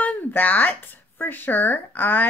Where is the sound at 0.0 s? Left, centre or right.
Left.